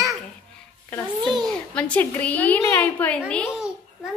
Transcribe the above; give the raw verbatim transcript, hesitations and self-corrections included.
ఇక్కడ వస్తుంది మంచిగా గ్రీన్ అయిపోయింది.